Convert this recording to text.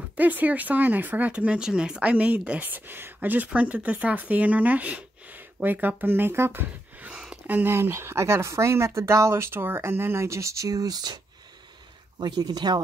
This here sign, I forgot to mention this. I made this. I just printed this off the internet. Wake up and makeup. And then I got a frame at the dollar store, and then I just used, like you can tell,